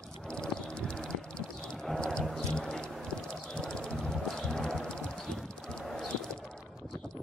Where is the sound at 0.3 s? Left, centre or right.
Centre.